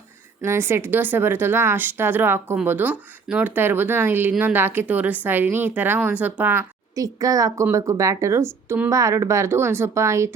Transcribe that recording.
Set dosa ಬರುತ್ತಲ್ವ, ಅಷ್ಟಾದರೂ ಹಾಕ್ಕೊಬೋದು. ನೋಡ್ತಾ ಇರ್ಬೋದು, ನಾನು ಇಲ್ಲಿ ಇನ್ನೊಂದು ಹಾಕಿ ತೋರಿಸ್ತಾ ಇದ್ದೀನಿ. ಈ ಥರ ಒಂದು ಸ್ವಲ್ಪ ತಿಕ್ಕಾಗಿ ಹಾಕ್ಕೊಬೇಕು ಬ್ಯಾಟರು, ತುಂಬ ಹರಡಬಾರ್ದು. ಒಂದು ಸ್ವಲ್ಪ ಈ.